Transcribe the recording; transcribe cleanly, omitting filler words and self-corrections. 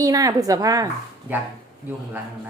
มีนาพฤษภา อยากอยู่ข้างหลังนะ